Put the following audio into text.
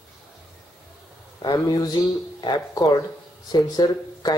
I am using app called Sensor.